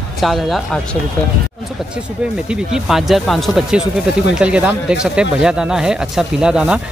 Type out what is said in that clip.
4800 रुपये। 525 रुपये में मेथी बिकी, 5525 रुपये प्रति क्विंटल के दाम। देख सकते हैं बढ़िया दाना है, अच्छा पीला दाना।